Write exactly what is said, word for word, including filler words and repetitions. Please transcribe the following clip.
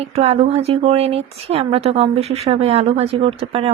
একটু আলু ভাজি করে নিচ্ছি। আমরা তো কম বেশি সবাই আলু ভাজি করতে পারে।